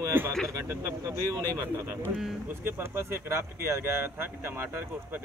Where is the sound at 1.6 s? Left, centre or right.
Right.